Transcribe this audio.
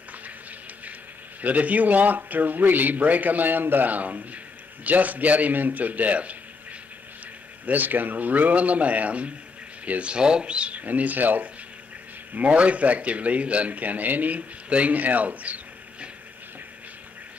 That if you want to really break a man down, just get him into debt. This can ruin the man, his hopes, and his health more effectively than can anything else.